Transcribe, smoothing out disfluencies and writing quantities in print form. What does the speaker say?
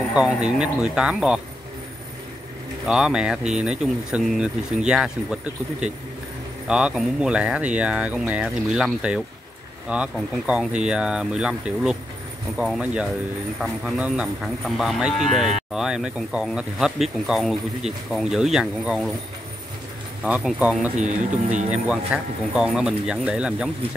Con thì mét 18 bò. Đó, mẹ thì nói chung sừng thì sừng da sừng vịt đó cô chú chị. Đó, còn muốn mua lẻ thì con mẹ thì 15 triệu. Đó, còn con thì 15 triệu luôn. Con nó giờ tầm nó nằm khoảng tầm ba mấy ký bê. Đó, em nói con nó thì hết biết con luôn cô chú chị, con dữ dằn con luôn. Đó, con nó thì nói chung thì em quan sát thì con nó mình vẫn để làm giống sinh.